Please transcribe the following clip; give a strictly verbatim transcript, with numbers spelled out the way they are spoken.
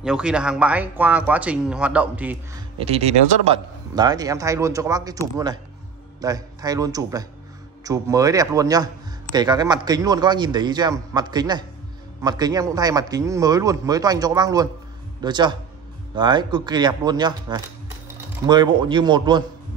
Nhiều khi là hàng bãi qua quá trình hoạt động thì thì thì nó rất là bẩn. Đấy, thì em thay luôn cho các bác cái chụp luôn này. Đây, thay luôn chụp này. Chụp mới đẹp luôn nhá. Kể cả cái mặt kính luôn, các bác nhìn để ý cho em, mặt kính này. Mặt kính em cũng thay mặt kính mới luôn, mới toanh cho các bác luôn. Được chưa? Đấy, cực kỳ đẹp luôn nhá. Này, mười bộ như một luôn.